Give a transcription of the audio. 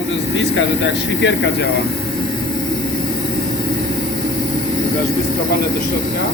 Może z bliska, że tak jak szlifierka działa. Jest aż wyskrobane do środka.